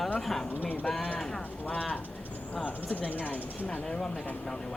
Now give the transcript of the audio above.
เราต้องถามน้องเมย์บ้างว่ารู้สึกยังไงที่มาได้ร่วมรายการเราในวัน